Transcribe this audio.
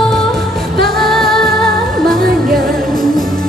百萬人。